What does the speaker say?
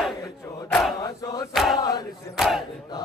1400 साल से।